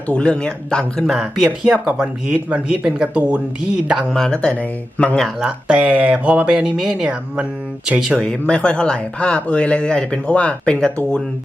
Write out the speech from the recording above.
ร์ตูนเรื่องนี้ดังขึ้นมา เปรียบเทียบกับวันพีซวันพีซเป็นการ์ตูนที่ดังมาตั้งแต่ในมังงะละ แต่พอมาเป็นอนิเมะเนี่ยมันเฉยๆ ไม่ค่อยเท่าไหร่ภาพเอยอะไรเอยอาจจะเป็นเพราะว่าเป็นการ์ตูน